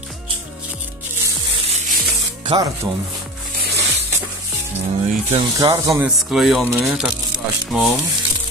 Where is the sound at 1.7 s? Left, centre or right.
Centre.